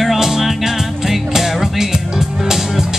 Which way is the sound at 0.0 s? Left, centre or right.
Centre.